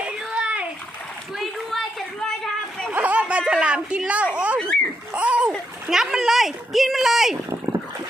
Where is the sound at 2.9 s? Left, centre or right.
Right.